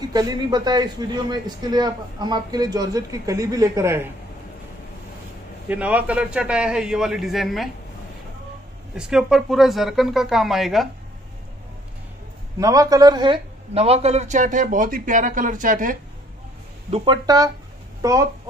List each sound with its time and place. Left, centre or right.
0.1 s a man's voice: centre
5.7 s a man's voice: centre
8.9 s a man's voice: centre
12.5 s speech: centre; by 16.0 s right
16.9 s a man's voice: right